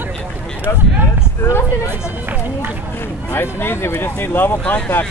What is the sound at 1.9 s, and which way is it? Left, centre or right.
Speech, right.